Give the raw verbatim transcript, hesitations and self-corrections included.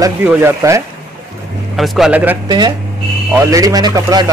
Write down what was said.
अलग भी हो जाता है। अब इसको अलग रखते हैं। ऑलरेडी मैंने कपड़ा।